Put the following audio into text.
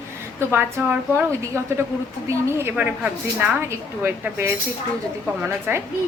তো বাচ্চা হওয়ার পর ওইদিকে অতটা গুরুত্ব দিইনি, এবারে ভাবছি না একটু ওয়েটটা বেড়েছে, একটু যদি কমানো যায়।